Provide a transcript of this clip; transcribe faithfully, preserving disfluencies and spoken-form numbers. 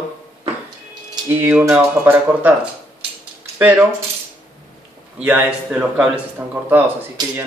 Y una hoja para cortar. Pero ya este, los cables están cortados, así que ya